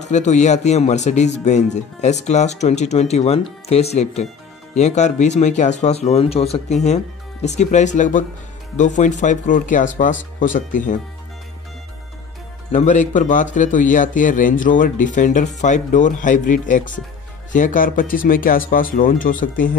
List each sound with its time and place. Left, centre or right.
0.0 s speech: left
12.7 s speech: left